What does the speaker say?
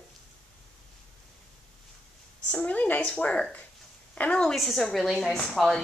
Some really nice work. Annalouise has a really nice quality.